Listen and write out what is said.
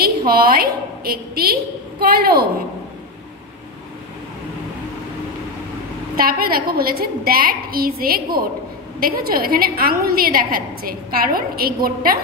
হয় একটি কলম। তারপরে দেখো বলেছে that is a goat. দেখেছো এখানে আঙুল দিয়ে দেখাচ্ছে, কারণ এই গোটটা